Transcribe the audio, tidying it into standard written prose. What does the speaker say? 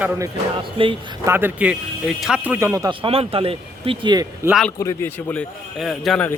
কারণ এখানে আসলেই তাদেরকে এই ছাত্র জনতা সমান তালে পিটিয়ে লাল করে দিয়েছে বলে জানা গেছে।